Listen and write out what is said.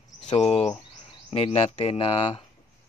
So need natin na.